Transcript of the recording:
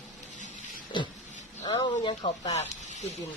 เอ้า ยังเข้าปาก ขี้ดิน